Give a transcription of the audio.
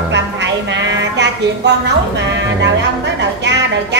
Làm thầy mà cha truyền con nối mà, đời ông tới đời cha, đời cha.